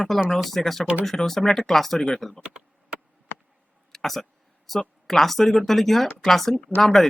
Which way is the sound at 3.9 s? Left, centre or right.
Centre.